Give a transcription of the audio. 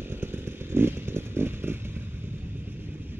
(no speech)